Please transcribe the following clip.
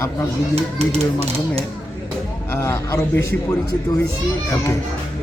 আপনার ভিডিওর মাধ্যমে আরও বেশি পরিচিত হয়েছি এবং।